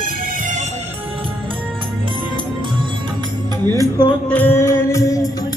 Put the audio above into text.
दिल को तेरी।